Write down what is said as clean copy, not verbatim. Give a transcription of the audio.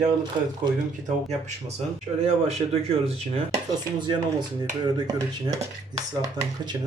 Yağlı kağıt koydum ki tavuk yapışmasın. Şöyle yavaşça döküyoruz içine. Sosumuz ziyan olmasın diye böyle döküyoruz içine. İsraftan kaçının.